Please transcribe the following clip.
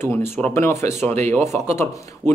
تونس، وربنا يوفق السعودية ويوفق قطر.